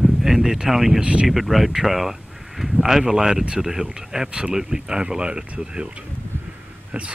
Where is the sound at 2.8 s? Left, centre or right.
Centre; by 5.9 s right.